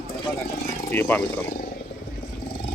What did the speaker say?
हे पहा मित्रांनो.